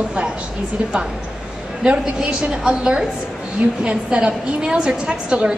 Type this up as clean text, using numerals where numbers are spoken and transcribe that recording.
Flash, easy to find. Notification alerts, you can set up emails or text alerts.